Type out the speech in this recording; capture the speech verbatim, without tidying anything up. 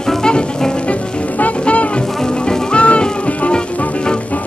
(no speech)